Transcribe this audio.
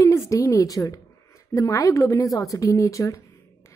Is denatured. The myoglobin is also denatured.